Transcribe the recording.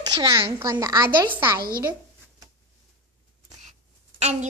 Crank on the other side, and you